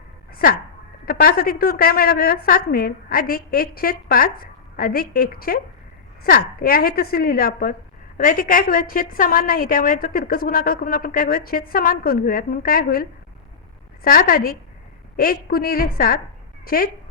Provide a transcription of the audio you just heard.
7. आता 5 अधिक 2 काय मिळेल आपल्याला? 7 मिळेल. अधिक 1 छेद 5 अधिक 1 छेद 7 हे आहे तसे लिहिलं आपण. आता इथे काय करूया? छेद समान नाही, त्यामुळे याचा तिरकस गुणाकार करून आपण काय करूया? छेद समान करून घेऊयात. मग काय होईल? 7 अधिक 1 गुणिले 7 छेद.